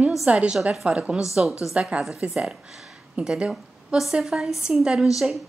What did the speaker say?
Me usar e jogar fora como os outros da casa fizeram. Entendeu? Você vai sim dar um jeito.